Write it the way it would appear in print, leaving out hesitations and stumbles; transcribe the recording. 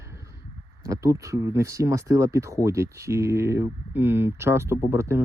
А тут не всі мастила підходять. І часто побратими.